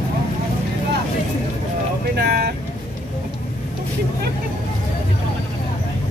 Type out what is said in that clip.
Okay na.